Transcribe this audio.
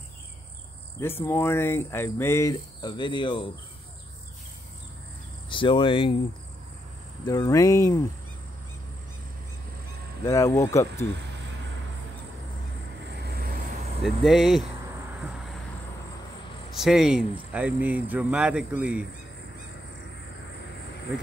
This morning I made a video showing the rain that I woke up to. The day changed, I mean dramatically. Look.